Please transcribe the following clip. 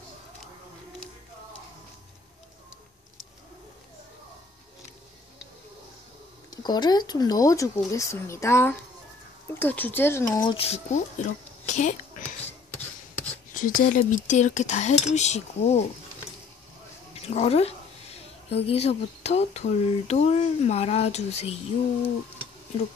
이거를 좀 넣어주고 오겠습니다. 이렇게 주제를 넣어주고 이렇게 주제를 밑에 이렇게 다 해주시고 이거를 여기서부터 돌돌 말아주세요. 이렇게.